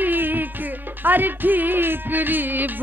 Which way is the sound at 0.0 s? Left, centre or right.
Right.